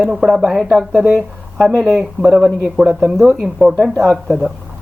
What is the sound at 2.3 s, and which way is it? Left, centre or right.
Speech, right.